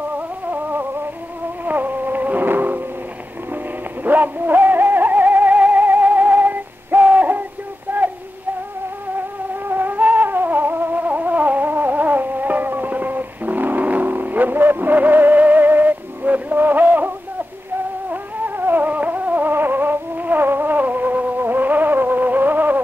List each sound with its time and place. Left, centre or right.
0.5 s music: right
1.6 s cat: right
4.0 s synthetic singing: right
9.7 s cat: right
18.1 s cat: right